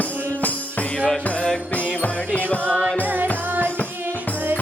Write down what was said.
சிவசக்தி வடிவான. ராஜேஸ்வரி.